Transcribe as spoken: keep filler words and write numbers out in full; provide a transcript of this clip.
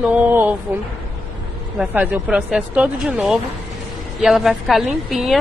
Novo. Vai fazer o processo todo de novo. E ela vai ficar limpinha.